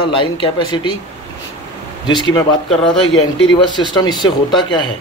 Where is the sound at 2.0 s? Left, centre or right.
Centre.